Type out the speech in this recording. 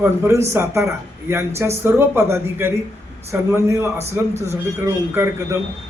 Conference Satara यांच्या सर्व पदाधिकारी सन्माननीय असलम तसडकर, ओंकार कदम.